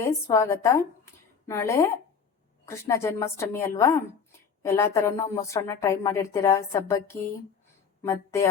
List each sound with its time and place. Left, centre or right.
0.0 s a woman's voice: centre